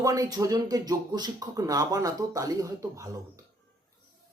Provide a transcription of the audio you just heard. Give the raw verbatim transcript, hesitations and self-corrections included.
এই ছজনকে যোগ্য শিক্ষক না বানাতো, তাহলেই হয়তো ভালো হতো।